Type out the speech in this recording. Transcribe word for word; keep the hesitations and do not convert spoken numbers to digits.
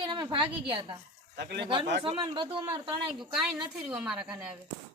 અમે ભાગી ગયા હતા. ઘરનું સામાન બધું અમારું તણાઈ ગયું, કાંઈ નથી રહ્યું અમારા કને હવે.